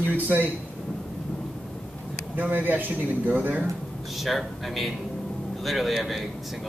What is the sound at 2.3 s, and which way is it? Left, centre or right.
A man's voice, right.